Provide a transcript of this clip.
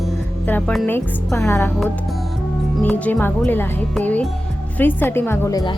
तर आपण नेक्स्ट पाहणार आहोत, मी जे मागवलेलं आहे ते फ्रीजसाठी मागवलेलं आहे.